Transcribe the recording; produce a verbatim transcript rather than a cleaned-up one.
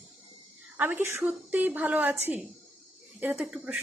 আমি কি সত্যিই ভালো আছি? এটা তো একটু প্রশ্ন।